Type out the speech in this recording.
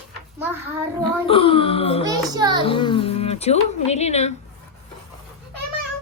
महाराणी स्पेशल. चिऊ गेली ना.